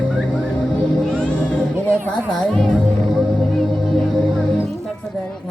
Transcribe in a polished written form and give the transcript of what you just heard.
ยังไงฟ้าใส นักแสดง